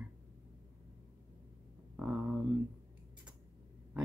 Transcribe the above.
I